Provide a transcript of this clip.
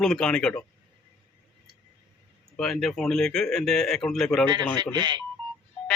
ഒന്ന് കാണിക്കട്ടോ. അപ്പോൾ എന്റെ ഫോണിലേക്ക്, എന്റെ അക്കൗണ്ടിലേക്ക് ഒരാൾ പണം ആയിക്കൊണ്ട്.